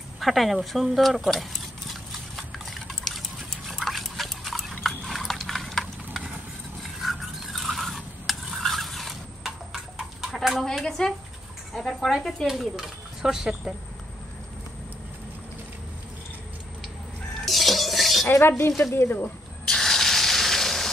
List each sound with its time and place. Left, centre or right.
0.2 s speech: centre
0.6 s horse: centre
7.0 s a sound: centre
10.6 s a woman's voice: centre
17.5 s cutlery: centre
18.9 s speech: left
19.7 s a sound: centre